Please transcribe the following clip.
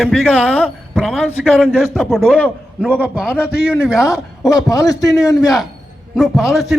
ఎంపీగా ప్రమాణ స్వీకారం చేసేటప్పుడు నువ్వు ఒక భారతీయునివా, ఒక పాలస్తీనియన్వా? నువ్వు పాలస్తీన్.